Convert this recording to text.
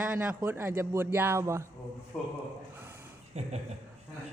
อนาคตอาจจะบวชยาวบ่ โอ้โห